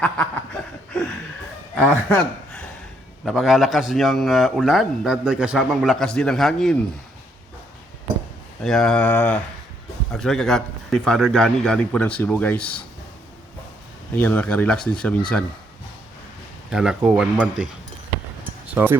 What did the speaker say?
At napakalakas niyang ulan at may kasamang malakas din ang hangin. Kaya actually ni Father Gani galing po ng Cebu, guys. Ayan, nakarelax din siya minsan. Kala ko one month eh. So,